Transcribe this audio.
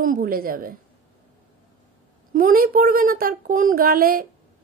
ভুলে যাবে, মনেই পড়বে না তার কোন গালে।